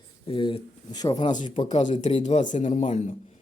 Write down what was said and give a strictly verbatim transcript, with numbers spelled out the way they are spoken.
Е, Що Афанасович показує три і два, це нормально.